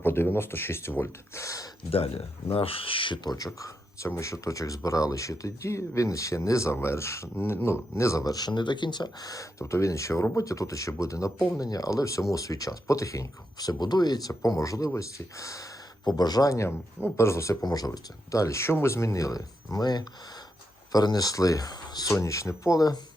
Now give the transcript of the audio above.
По 96 вольт. Далі наш щиточок. Це ми щиточок збирали ще тоді. Він ще не завершений, ну, не завершений до кінця. Тобто він ще в роботі, тут ще буде наповнення, але всьому свій час. Потихеньку. Все будується по можливості, по бажанням, ну, перш за все, по можливості. Далі, що ми змінили? Ми перенесли сонячне поле.